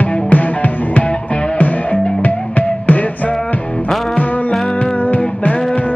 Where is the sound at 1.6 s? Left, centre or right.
Left.